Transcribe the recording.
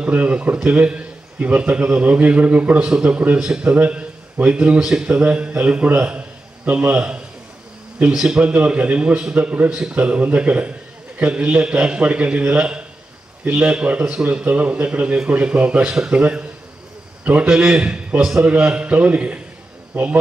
ಕುಡಿಯೋದು ಕೊಡ್ತೀವಿ. ಇಲ್ಲಿ ಬರ್ತಕ್ಕಂಥ ರೋಗಿಗಳಿಗೂ ಕೂಡ ಶುದ್ಧ ಕುಡಿಯೋದು ಸಿಗ್ತದೆ, ವೈದ್ಯರಿಗೂ ಸಿಗ್ತದೆ, ಎಲ್ಲರೂ ಕೂಡ ನಿಮ್ಮ ಸಿಬ್ಬಂದಿ ವರ್ಗ ನಿಮಗೂ ಶುದ್ಧ ಕುಡಿಯೋದು ಸಿಗ್ತದೆ ಒಂದೇ ಕಡೆ. ಯಾಕಂದ್ರೆ ಇಲ್ಲೇ ಟ್ಯಾಂಕ್ ಮಾಡ್ಕೊಂಡಿದ್ದೀರಾ, ಇಲ್ಲೇ ಕ್ವಾರ್ಟರ್ಸ್ಗಳು ಇರ್ತವೆ, ಒಂದೇ ಕಡೆ ನೀರು ಕೊಡಲಿಕ್ಕೂ ಅವಕಾಶ ಆಗ್ತದೆ. ಟೋಟಲಿ ಹೊಸದುರ್ಗ ಟೌನ್ಗೆ 9.